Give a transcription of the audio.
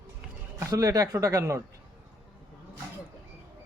আসলে এটা 100 টাকার নোট।